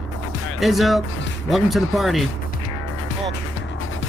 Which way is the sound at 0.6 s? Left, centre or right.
Centre.